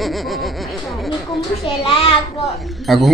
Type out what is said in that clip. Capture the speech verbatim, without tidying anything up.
Nikumbushe hela yako. Aku-